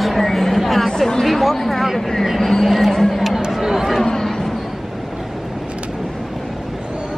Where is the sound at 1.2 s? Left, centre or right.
Centre.